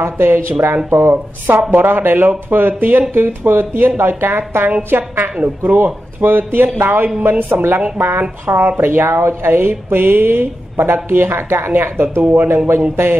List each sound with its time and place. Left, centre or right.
0.0 s a woman's voice: right
1.7 s a woman's voice: right
6.2 s a woman's voice: right
12.2 s speech: right
12.9 s a woman's voice: right